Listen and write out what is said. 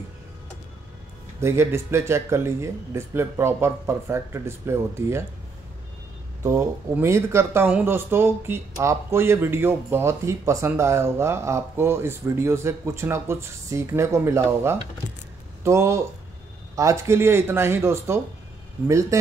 देखिए display check कर लीजिए, display proper perfect display होती है। तो उम्मीद करता हूं दोस्तों कि आपको ये वीडियो बहुत ही पसंद आया होगा, आपको इस वीडियो से कुछ ना कुछ सीखने को मिला होगा। तो आज के लिए इतना ही दोस्तों, मिलते हैं।